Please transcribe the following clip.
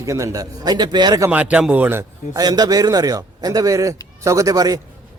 ുണ്ട്. അതിന്റെ പേരൊക്കെ മാറ്റാൻ പോവാണ്. എന്താ പേരെന്നറിയോ? എന്താ പേര് സൗകര്യ പറയും.